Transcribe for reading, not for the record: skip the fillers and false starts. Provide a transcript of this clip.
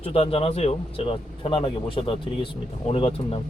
맥주도 한잔 하세요. 제가 편안하게 모셔다 드리겠습니다. 오늘 같은 날.